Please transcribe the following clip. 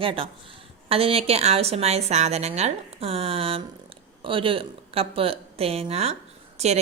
കേട്ടോ. അതിനൊക്കെ ആവശ്യമായ സാധനങ്ങൾ: ഒരു കപ്പ് തേങ്ങ.